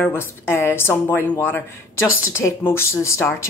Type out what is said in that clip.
With some boiling water just to take most of the starch.